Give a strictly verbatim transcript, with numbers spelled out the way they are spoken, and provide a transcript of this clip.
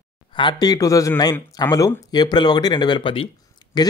RTE two thousand nine అమలు April ఒకటి రెండు వేల పది.